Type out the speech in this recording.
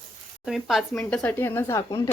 तर मी 5 मिनटासाठी ह्यांना झाकून.